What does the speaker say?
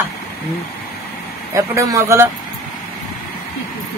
ଏପଟେ ମୋର ଗଲା।